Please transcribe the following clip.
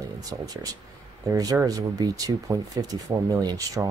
Soldiers. The reserves would be 2.54 million strong.